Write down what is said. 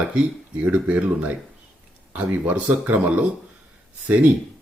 7 పేర్లున్నాయి. అవి వరుస క్రమంలో శని.